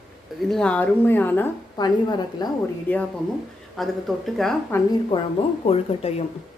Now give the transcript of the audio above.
இதில் அருமையான பனிவரக்கில் ஒரு இடியாப்பமும் அதுக்கு தொட்டுக்க பன்னீர் குழம்பும் கொழுக்கட்டையும்.